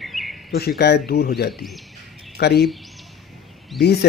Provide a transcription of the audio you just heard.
तो शिकायत दूर हो जाती है। करीब 20।